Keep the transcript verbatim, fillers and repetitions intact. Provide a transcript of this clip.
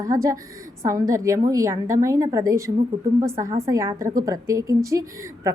సహజ సౌందర్యము ఈ అందమైన ప్రదేశము కుటుంబ సాహస యాత్రకు ప్రత్యేకించి.